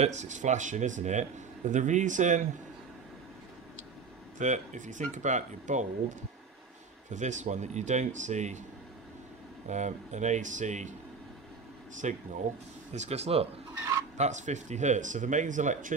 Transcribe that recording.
It's flashing, isn't it? But the reason that if you think about your bulb for this one that you don't see an AC signal is because look, that's 50 hertz. So the mains electricity.